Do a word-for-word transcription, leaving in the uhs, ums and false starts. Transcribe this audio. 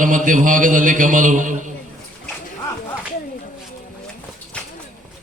ಮಧ್ಯಭಾಗದಲ್ಲಿ ಕಮಲು.